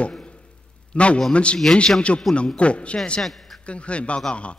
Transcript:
那我们原乡就不能过。现在跟科员报告哈。